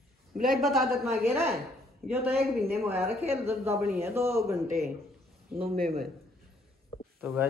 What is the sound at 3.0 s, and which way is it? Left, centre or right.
Speech, right.